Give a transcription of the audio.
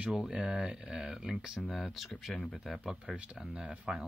Usual links in the description with their blog post and their final.